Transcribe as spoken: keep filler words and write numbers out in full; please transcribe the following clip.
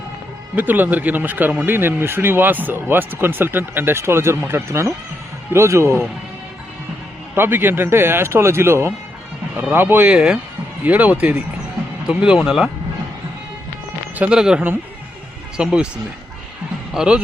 మిత్రులందరికీ నమస్కారం అండి. నేను మీ శ్రీనివాస్, వాస్తు consultant and astrologer మాట్లాడుతున్నాను. ఈరోజు టాపిక్ ఏంటంటే, ఆస్ట్రాలజీలో రాబోయే ఏడవ తేదీ తొమ్మిదవ నెల చంద్రగ్రహణం సంభవిస్తుంది. ఆ రోజు.